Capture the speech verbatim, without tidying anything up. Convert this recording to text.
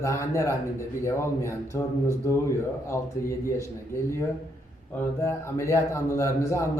Daha anne rahminde bile olmayan torununuz doğuyor, altı yedi yaşına geliyor. Ona da ameliyat anılarınızı anlatıyor.